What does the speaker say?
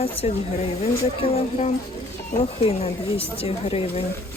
20 гривень за кілограм, лохина 200 гривень.